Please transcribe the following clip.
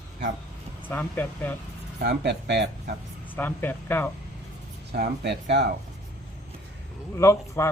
ครับ 388 388ครับ 389 389 เราฝาก